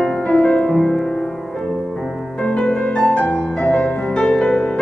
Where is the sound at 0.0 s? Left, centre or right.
Centre.